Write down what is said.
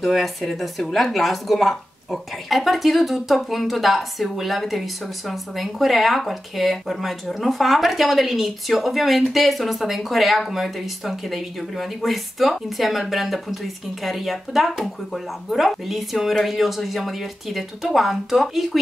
Doveva essere da Seoul a Glasgow, ma ok. È partito tutto appunto da Seoul, avete visto che sono stata in Corea qualche ormai giorno fa. Partiamo dall'inizio, ovviamente sono stata in Corea, come avete visto anche dai video prima di questo, insieme al brand appunto di skincare Yepoda, con cui collaboro. Bellissimo, meraviglioso, ci siamo divertite e tutto quanto. Il